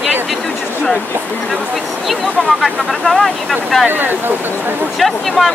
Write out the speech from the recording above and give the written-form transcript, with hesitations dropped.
Здесь учится, чтобы быть с ним, ну, помогать в образовании и так далее. Сейчас снимаем.